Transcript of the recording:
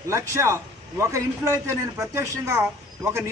లక్ష ఒక ఇంట్లో అయితే నేను ప్రత్యక్షంగా ఒక.